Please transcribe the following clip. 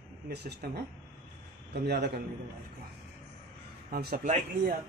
में सिस्टम है कम ज़्यादा करने के बाद का। हम सप्लाई के लिए।